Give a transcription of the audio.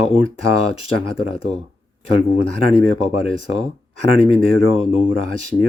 옳다 주장하더라도 결국은 하나님의 법 아래서 하나님이 내려놓으라 하시면.